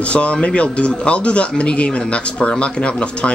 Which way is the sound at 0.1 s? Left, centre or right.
Left.